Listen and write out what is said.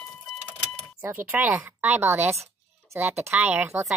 So if you try to eyeball this so that the tire, both sides